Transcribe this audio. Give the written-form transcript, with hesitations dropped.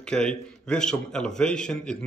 K with some elevation. It